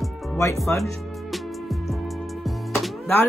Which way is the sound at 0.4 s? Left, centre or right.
Left.